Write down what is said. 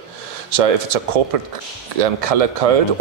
So if it's a corporate color code.